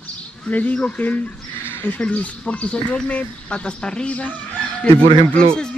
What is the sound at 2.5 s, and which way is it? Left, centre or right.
Speech, left.